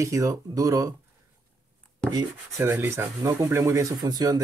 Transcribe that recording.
Rígido, duro y se desliza. No cumple muy bien su función.